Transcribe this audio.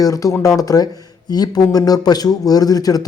ചേർത്തുകൊണ്ടാണത്രേ ഈ പുങ്കനൂർ പശു വേർതിരിച്ചെടുത്തത്.